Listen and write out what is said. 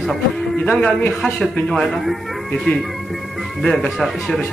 یدانگ گنگمی خش یودپی اِن جو ن٘یا لا۔ یتی دے رگشہ شعر و